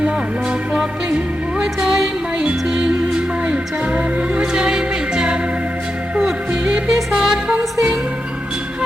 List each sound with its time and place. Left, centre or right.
1.5 s music: centre